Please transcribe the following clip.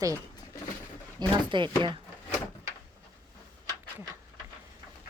State, in hostage, yeah.